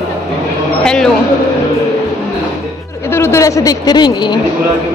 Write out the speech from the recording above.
Hello, इधर उधर ऐसे देखते रहेंगे।